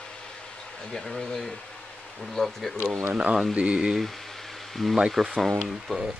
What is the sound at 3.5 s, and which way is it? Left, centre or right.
Speech, right.